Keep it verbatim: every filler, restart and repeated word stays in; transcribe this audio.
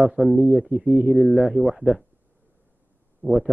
النية فيه لله وحده.